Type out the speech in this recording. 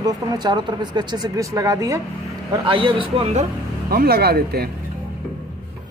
दोस्तों हमने चारों तरफ इसके अच्छे से ग्रीस लगा दी है और आइए अब इसको अंदर हम लगा देते हैं।